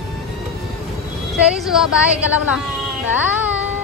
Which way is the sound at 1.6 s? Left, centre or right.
Centre.